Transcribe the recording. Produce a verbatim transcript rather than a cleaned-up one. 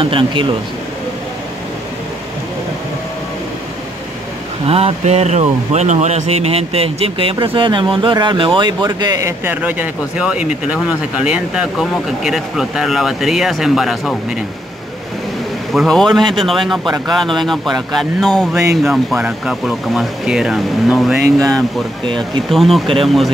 Tranquilos. Ah, perro. Bueno, ahora sí, mi gente. Jim, que siempre soy en el mundo real. Me voy porque este arroz ya se coció y mi teléfono se calienta como que quiere explotar. La batería se embarazó, miren. Por favor, mi gente, no vengan para acá, no vengan para acá, no vengan para acá por lo que más quieran. No vengan porque aquí todos nos queremos ir.